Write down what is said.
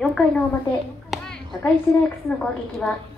4回の表、高石レックスの攻撃は。